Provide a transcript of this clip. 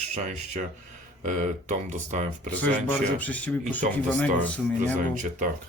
Szczęście. Tą dostałem w prezencie. Coś bardzo przez ciebie I tą dostałem poszukiwanego w sumie, nie? Bo prezencie, tak.